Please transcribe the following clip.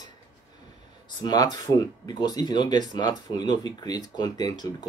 smartphone, because if you no get smartphone, you no fit create content o, because.